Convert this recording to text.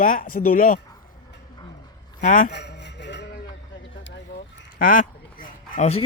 Sa dulo? Ha? Ha? Oh, sige.